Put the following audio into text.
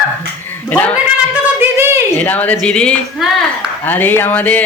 ধরবে কেন? আমি তো তোর দিদি। এটা আমাদের দিদি। হ্যাঁ। আর এই আমাদের।